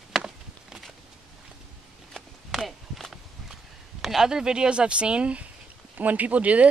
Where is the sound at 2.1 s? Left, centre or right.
Centre.